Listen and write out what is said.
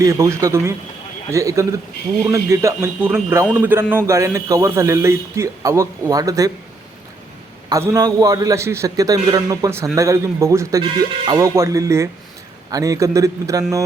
हे बघू शकता तुम्ही, म्हणजे एकंदरीत पूर्ण गेट, म्हणजे पूर्ण ग्राउंड मित्रांनो गाड्यांनी कव्हर झालेलं आहे. इतकी आवक वाढत आहे, अजून आवक वाढेल अशी शक्यता आहे मित्रांनो. पण संध्याकाळी तुम्ही बघू शकता किती आवक वाढलेली आहे. आणि एकंदरीत मित्रांनो.